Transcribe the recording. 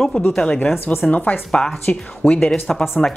Grupo do Telegram, se você não faz parte, o endereço está passando aqui.